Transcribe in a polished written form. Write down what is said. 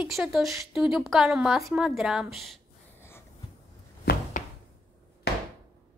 Δείξω το στούντιο που κάνω μάθημα drums.